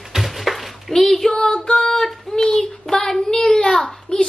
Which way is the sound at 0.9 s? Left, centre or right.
Centre.